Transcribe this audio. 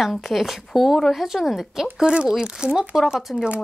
않게 이렇게 보호를 해주는 느낌? 그리고 이 붐업브라 같은 경우.